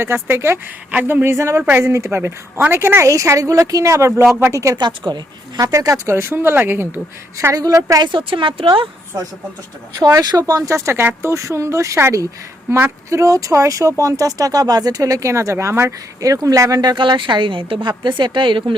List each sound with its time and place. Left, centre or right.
0.0 s speech: right
4.8 s speech: right
5.5 s speech: right
6.1 s speech: right
7.5 s speech: right
8.1 s a woman's voice: right
10.0 s speech: right
10.8 s speech: right
16.2 s speech: right
16.9 s a woman's voice: right
17.8 s a woman's voice: right